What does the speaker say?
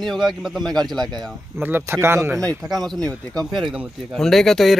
नहीं होगा कि मतलब मैं गाड़ी चला के आया हूँ। मतलब थकान नहीं, थकान महसूस नहीं होती है, कंपेयर एकदम होती है। हुंडई का तो ये।